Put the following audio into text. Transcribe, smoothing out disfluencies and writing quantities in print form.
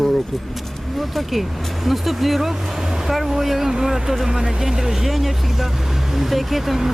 Року. Ну такий. Наступний рок, 1 января теж у мене день рождения завжди. Та яке там.